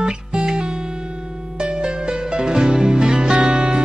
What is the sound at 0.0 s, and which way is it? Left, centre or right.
Music, centre.